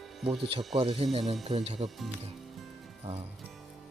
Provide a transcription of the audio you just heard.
모두 적과를 해내는 그런 작업입니다.